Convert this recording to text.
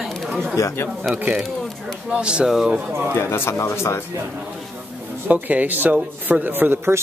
Yeah. Yep. Okay. So Yeah, that's another side. Okay, so for the person.